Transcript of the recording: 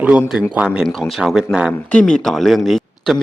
รวมถึงความเห็นของชาวเวียดนามที่มีต่อเรื่องนี้จะมี